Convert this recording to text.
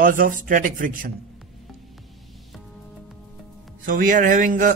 Laws of static friction. So we are having a